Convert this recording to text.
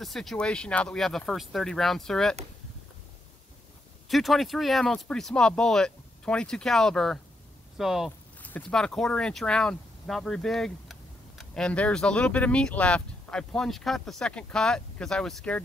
The situation now that we have the first 30 rounds through it. 223 ammo, it's a pretty small bullet, 22 caliber. So it's about a quarter inch round, not very big. And there's a little bit of meat left. I plunge cut the second cut because I was scared.